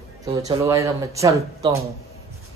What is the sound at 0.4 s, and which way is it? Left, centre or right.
Speech, centre.